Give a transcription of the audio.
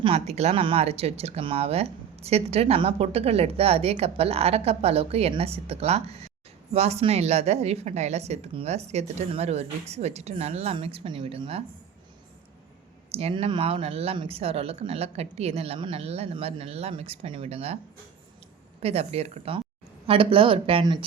மாற்றிக்கலாம். நம்ம அரைச்சி வச்சுருக்க மாவை சேர்த்துட்டு நம்ம பொட்டுக்கடலை எடுத்து அதே கப்பால் அரை கப் அளவுக்கு எண்ணெய் சேர்த்துக்கலாம். வாசனை இல்லாத ரீஃபண்ட் ஆயிலாக சேர்த்துக்குங்க. சேர்த்துட்டு இந்த மாதிரி ஒரு விக்ஸ் வச்சுட்டு நல்லா மிக்ஸ் பண்ணி விடுங்க. எண்ணெய் மாவு நல்லா மிக்ஸ் ஆகிற அளவுக்கு நல்லா கட்டி எதுவும் இல்லாமல் நல்லா இந்த மாதிரி நல்லா மிக்ஸ் பண்ணி விடுங்க. இப்போ இது அப்படியே இருக்கட்டும். அடுப்பில் ஒரு பேன் வச்சு.